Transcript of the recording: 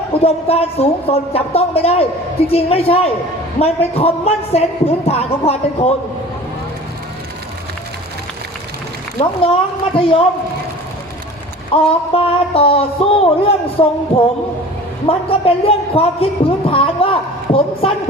อุดมการณ์สูงส่งจับต้องไม่ได้ จริงๆ ไม่ใช่ มันเป็น common sense พื้นฐานของความเป็นคน น้องๆ มัธยม ออกมาต่อสู้เรื่องทรงผม มันก็เป็นเรื่องความคิดพื้นฐานว่า ผมสั้น